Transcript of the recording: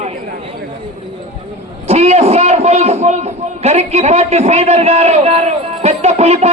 GSR bulls Garikipati Sridhar గారు పెద్ద పులిపాడు.